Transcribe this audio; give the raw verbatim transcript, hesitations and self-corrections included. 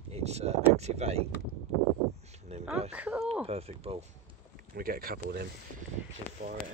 It's uh, Active eight. And there we Oh, go. Cool. Perfect ball. We get a couple of them. We'll fire it.